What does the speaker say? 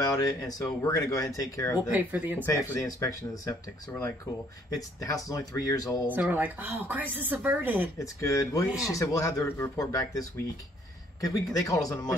About it, and so we're going to go ahead and take care of We'll pay for the We'll pay for the inspection of the septic. So we're like, cool. The house is only 3 years old. So we're like, oh, crisis averted. It's good. Well, she said we'll have the report back this week because they called us on a Monday.